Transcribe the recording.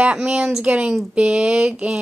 Batman's getting big.